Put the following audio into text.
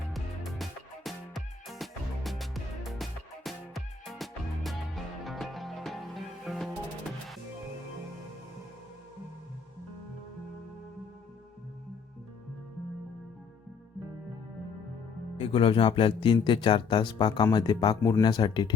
हे गुलाबजाम आपल्याला 3 ते 4 तास पाकामध्ये पाक मुरण्यासाठी.